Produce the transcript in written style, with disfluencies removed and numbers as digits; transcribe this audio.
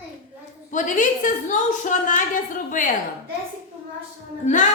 Подивіться знов, що Надя зробила. 10 помножити на На.